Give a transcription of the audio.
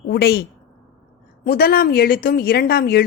உடை. முதலாம் எழுத்தும் இரண்டாம்.